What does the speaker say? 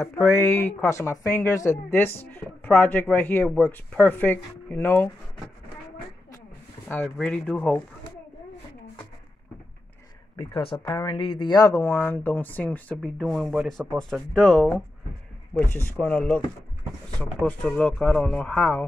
Pray, crossing my fingers that this project right here works perfect, you know. I really do hope. Because apparently the other one don't seems to be doing what it's supposed to do, which is gonna look, supposed to look, I don't know how.